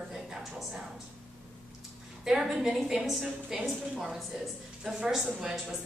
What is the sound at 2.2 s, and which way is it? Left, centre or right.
A woman's voice, centre.